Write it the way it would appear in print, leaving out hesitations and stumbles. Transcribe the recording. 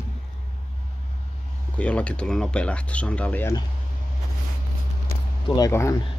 Onko jollakin tullut nopea lähtö? Sandaali jäänyt. Tuleeko hän?